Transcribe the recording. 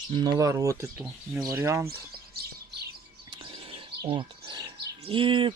Наварувати то не варіант. От. І